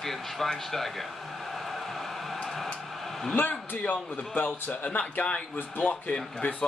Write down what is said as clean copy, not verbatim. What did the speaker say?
Schweinsteiger. Luuk de Jong with a belter, and that guy was blocking before.